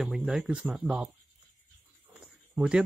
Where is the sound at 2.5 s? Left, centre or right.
Centre.